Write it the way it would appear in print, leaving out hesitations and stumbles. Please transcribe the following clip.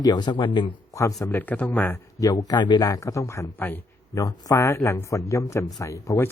เดี๋ยวสักวันหนึ่งความสำเร็จก็ต้องมา เดี๋ยวกาลเวลาก็ต้องผ่านไปเนาะฟ้าหลังฝนย่อมแจ่มใสผมก็